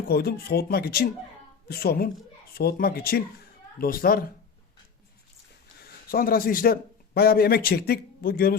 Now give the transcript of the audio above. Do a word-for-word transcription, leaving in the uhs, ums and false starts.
Koydum soğutmak için, somun soğutmak için dostlar. Sonrası işte bayağı bir emek çektik. Bu görmüş.